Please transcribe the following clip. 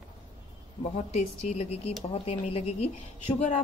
बहुत टेस्टी लगेगी, बहुत यम्मी लगेगी। शुगर आप